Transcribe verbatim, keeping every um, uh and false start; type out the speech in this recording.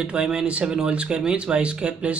Y minus seven whole square means y square plus.